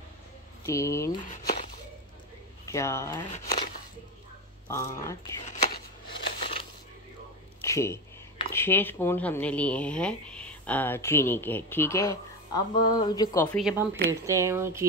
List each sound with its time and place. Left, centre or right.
0.7 s speech: centre
2.6 s speech: centre
3.3 s speech: left
4.6 s speech: centre
5.4 s chopping: left
6.4 s a sound: centre
8.5 s speech: centre
13.6 s speech: centre